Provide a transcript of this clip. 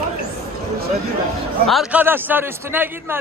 Arkadaşlar üstüne gitme.